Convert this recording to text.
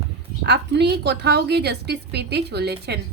আপনি কোথাও গিয়ে জাস্টিস পেতে চলেছেন।